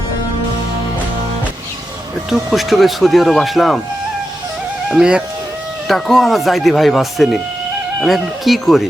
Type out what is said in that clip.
এত কষ্ট করে সৌদি আরব আসলাম, আমি এক টাকাও আমার যাইতে ভাই বাঁচছে নি। আমি এখন কি করি?